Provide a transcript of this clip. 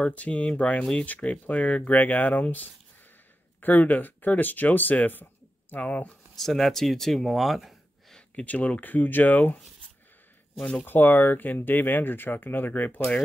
Team, Brian Leach, great player. Greg Adams. Curtis Joseph. I'll send that to you too, Malott. Get you a little Cujo. Wendell Clark and Dave Andreychuk, another great player.